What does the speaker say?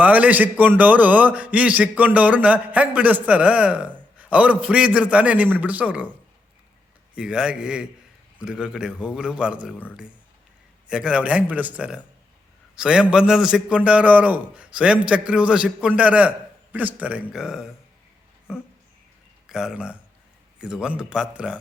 ಆಗಲೇ ಸಿಕ್ಕೊಂಡವರು ಈ ಸಿಕ್ಕೊಂಡವ್ರನ್ನ ಹೆಂಗೆ ಬಿಡಿಸ್ತಾರ? ಅವರು ಫ್ರೀ ಇದ್ದಿರ್ತಾನೆ ನಿಮ್ಮನ್ನು ಬಿಡಿಸೋರು. ಹೀಗಾಗಿ ಗುರುಗಳ ಕಡೆ ಹೋಗಲೂಬಾರ್ದು ನೋಡಿ. ಯಾಕಂದ್ರೆ ಅವ್ರು ಹೆಂಗೆ ಬಿಡಿಸ್ತಾರೆ? ಸ್ವಯಂ ಬಂಧನ ಸಿಕ್ಕೊಂಡಾರ ಅವರು, ಸ್ವಯಂ ಚಕ್ರವ್ಯೂಹ ಸಿಕ್ಕೊಂಡಾರ, ಬಿಡಿಸ್ತಾರೆ ಹೆಂಗೆ? ಕಾರಣ ಇದು ಒಂದು ಪಾತ್ರ.